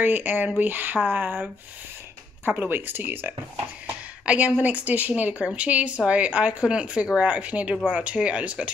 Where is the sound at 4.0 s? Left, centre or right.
Right.